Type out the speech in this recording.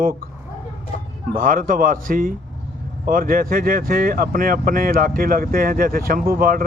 लोग भारतवासी और जैसे जैसे अपने अपने इलाके लगते हैं, जैसे शंभू बॉर्डर।